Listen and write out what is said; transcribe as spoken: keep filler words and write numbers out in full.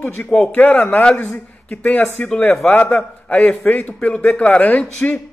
De qualquer análise que tenha sido levada a efeito pelo declarante.